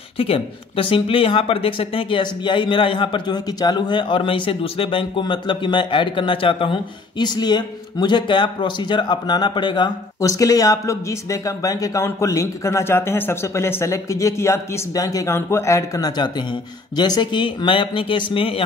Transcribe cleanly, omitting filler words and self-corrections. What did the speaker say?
ठीक है, तो सिंपली यहाँ पर देख सकते हैं कि SBI मेरा यहाँ पर जो है कि चालू है और मैं इसे दूसरे बैंक को मतलब कि मैं ऐड करना चाहता हूँ, इसलिए मुझे क्या प्रोसीजर अपनाना पड़ेगा। उसके लिए आप लोग जिस बैंक अकाउंट को लिंक करना चाहते हैं सबसे पहले सेलेक्ट कीजिए कि आप किस बैंक अकाउंट को ऐड करना चाहते हैं। जैसे कि मैं अपने केस में